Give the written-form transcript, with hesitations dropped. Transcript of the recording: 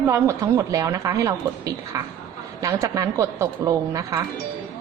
ร้อยหมดทั้งหมดแล้วนะคะ ให้เรากดปิดค่ะ หลังจากนั้นกดตกลงนะคะ